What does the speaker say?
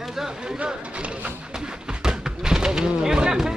Hands up, hands up.